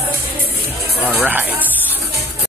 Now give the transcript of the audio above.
All right.